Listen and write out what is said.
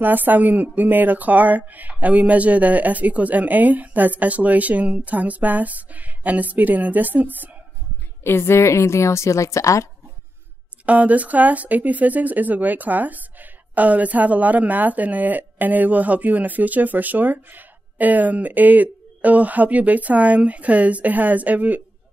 Last time we made a car and we measured the F equals ma, that's acceleration times mass, and the speed and the distance. Is there anything else you'd like to add? This class, AP Physics, is a great class. It have a lot of math in it, and it will help you in the future for sure. It will help you big time because it has every.